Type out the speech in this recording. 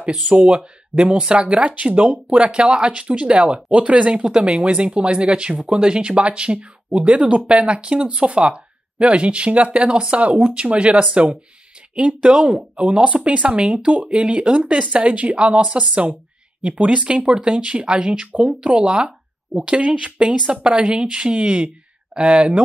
Pessoa, demonstrar gratidão por aquela atitude dela. Outro exemplo também, um exemplo mais negativo, quando a gente bate o dedo do pé na quina do sofá. Meu, a gente xinga até a nossa última geração. Então, o nosso pensamento, ele antecede a nossa ação. E por isso que é importante a gente controlar o que a gente pensa para a gente não